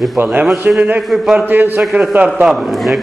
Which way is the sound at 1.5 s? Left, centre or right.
Right.